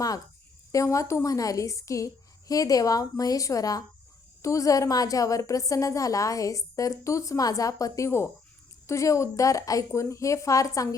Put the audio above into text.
माग. तेव्हा तू म्हणालीस की, हे देवा महेश्वरा, तू जर माझ्यावर प्रसन्न झाला आहेस तर तूच माझा पती हो. तुझे उद्गार ऐकून हे फार चांगले.